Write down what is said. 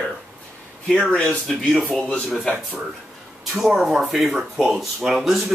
Here is the beautiful Elizabeth Eckford. Two of our favorite quotes. When Elizabeth